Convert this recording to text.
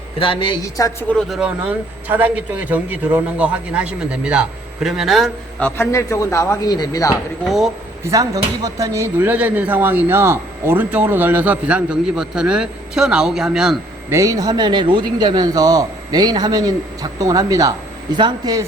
그 다음에 2차 측으로 들어오는 차단기 쪽에 전기 들어오는 거 확인하시면 됩니다. 그러면은 판넬 쪽은 다 확인이 됩니다. 그리고 비상정지 버튼이 눌려져 있는 상황이면 오른쪽으로 돌려서 비상정지 버튼을 튀어나오게 하면 메인 화면에 로딩되면서 메인 화면이 작동을 합니다. 이 상태에서